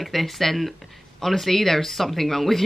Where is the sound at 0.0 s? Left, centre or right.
Centre.